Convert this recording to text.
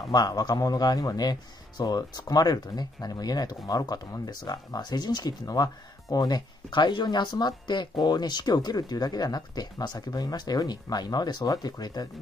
まあ、若者側にもね、そう、突っ込まれるとね、何も言えないところもあるかと思うんですが、まあ、成人式っていうのは、こうね、会場に集まって、こうね、式を受けるっていうだけではなくて、まあ、先ほど言いましたように、まあ、今まで育ってくれた。